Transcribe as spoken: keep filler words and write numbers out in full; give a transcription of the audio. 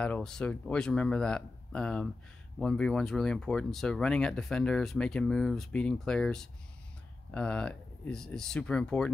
So always remember that. Um, one v one is really important. So running at defenders, making moves, beating players uh, is, is super important.